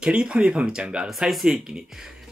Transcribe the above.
きゃりーぱみゅぱみゅちゃんが最盛期に。